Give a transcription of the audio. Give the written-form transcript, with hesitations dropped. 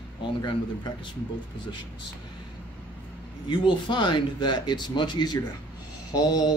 On the ground with them, practice from both positions. You will find that it's much easier to haul.